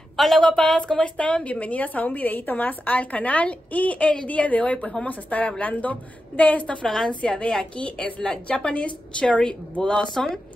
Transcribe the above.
Hola guapas, ¿cómo están? Bienvenidas a un videito más al canal y el día de hoy pues vamos a estar hablando de esta fragancia de aquí, es la Japanese Cherry Blossom.